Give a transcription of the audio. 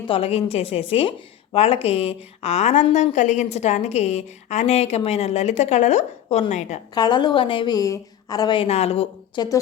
తొలగించేసేసి వాళ్ళకి ఆనందం కలిగించడానికి అనేకమైన లలిత కళలు ఉన్నాయట. కళలు అనేవి 64.